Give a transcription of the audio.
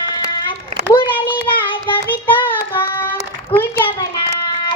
मुरली वाजवितो ग कुंजवनात.